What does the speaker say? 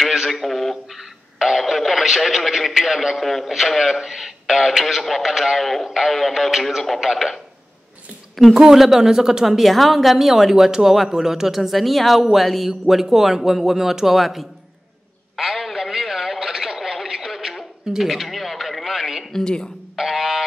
Tuweze kuokoa maisha yetu, lakini pia na kufanya tuweze kuwapata hao ambao tuliweza kuwapata. Mkuu, labda unaweza ukatuambia hawa ngamia waliwatoa wapi? Waliwatoa Tanzania au walikuwa wamewatoa wapi? Hao ngamia katika kuwahoji kwetu tukitumia wakalimani, Ndio.